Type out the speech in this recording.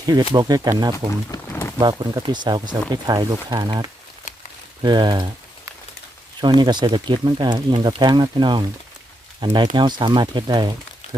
ชีวิตบ่คือกันนะครับผม บ่าวขุนกับพี่สาวก็สิเอาไปขายลูกค้านะครับ เพื่อ ช่วงนี้ก็เศรษฐกิจมันก็อิหยังก็แพงนะพี่น้อง อันใดที่เราสามารถเฮ็ดได้